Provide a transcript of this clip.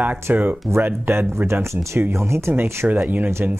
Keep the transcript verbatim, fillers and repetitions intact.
Back to Red Dead Redemption two, you'll need to make sure that Unigine